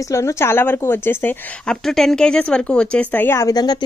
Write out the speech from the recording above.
లోను చాలా వరకు వచ్చేస్తాయి. Up to 10 kgs వరకు వచ్చేస్తాయి. ఆ విధంగా.